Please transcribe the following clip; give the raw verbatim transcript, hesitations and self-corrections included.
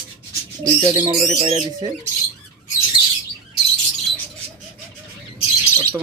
দুইটা ডিম অলরেডি পায়রা দিছে। বর্তমানে।